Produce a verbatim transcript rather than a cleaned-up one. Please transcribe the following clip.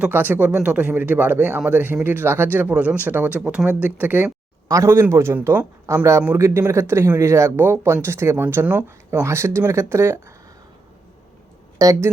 কাছে করবেন তত হিউমিডিটি বাড়বে। আমাদের হিউমিডিটি রাখার যেটা প্রয়োজন সেটা হচ্ছে প্রথমের দিক থেকে আঠেরো দিন পর্যন্ত আমরা মুরগির ডিমের ক্ষেত্রে হিউমিডিটি রাখবো পঞ্চাশ থেকে পঞ্চান্ন এবং হাঁসের ডিমের ক্ষেত্রে একদিন।